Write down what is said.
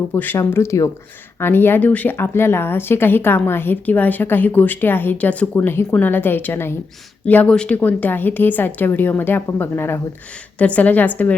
पुष्यामृत योग. आणि या दिवशी आपल्याला असे काही कामं आहेत किंवा अशा काही गोष्टी आहेत ज्या चुकूनही कुणाला द्यायच्या नाही. या गोष्टी कोणत्या आहेत हेच आजच्या व्हिडिओमध्ये आपण बघणार आहोत. तर चला, जास्त वेळ